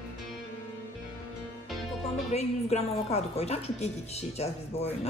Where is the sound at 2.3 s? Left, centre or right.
Left.